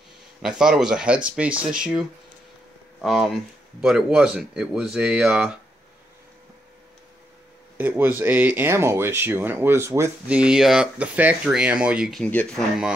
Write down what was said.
And I thought it was a headspace issue, but it wasn't. It was a ammo issue, and it was with the factory ammo you can get from